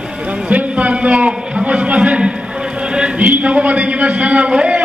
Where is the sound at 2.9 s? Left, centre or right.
Right.